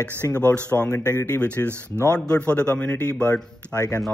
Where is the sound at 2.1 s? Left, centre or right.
Centre.